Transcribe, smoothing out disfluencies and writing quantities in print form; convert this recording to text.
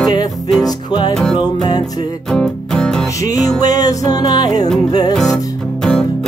Death is quite romantic. She wears an iron vest.